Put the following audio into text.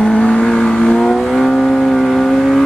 (no speech)